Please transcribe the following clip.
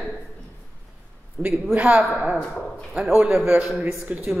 We have an older version with Kultur.